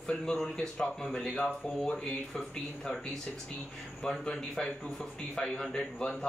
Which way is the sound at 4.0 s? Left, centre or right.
Centre.